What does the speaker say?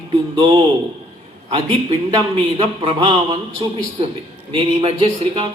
తింటుందో అది పిండం మీద ప్రభావం చూపిస్తుంది. నేను ఈ మధ్య శ్రీకాకుళం